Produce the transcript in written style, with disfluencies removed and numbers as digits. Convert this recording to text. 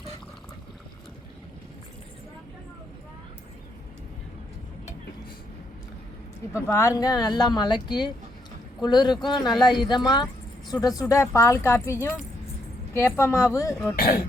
இப்போ பாருங்க, நல்லா மழைக்கு குளிருக்கும் நல்லா இதமாக சுட சுட பால் காப்பியும் கேப்ப மாவு ரொட்டி.